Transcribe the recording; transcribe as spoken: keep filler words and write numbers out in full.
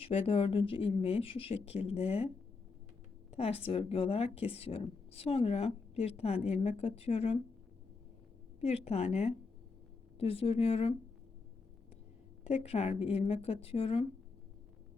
Ve dördüncü ilmeği şu şekilde ters örgü olarak kesiyorum. Sonra bir tane ilmek atıyorum. Bir tane düz örüyorum. Tekrar bir ilmek atıyorum.